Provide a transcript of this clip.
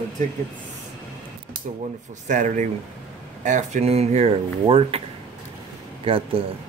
The tickets. It's a wonderful Saturday afternoon here at work. Got the